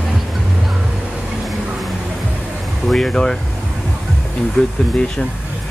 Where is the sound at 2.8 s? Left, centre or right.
Centre.